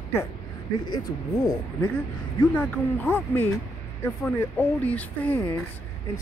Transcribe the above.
That. Nigga, it's war, nigga. You not gonna hump me in front of all these fans and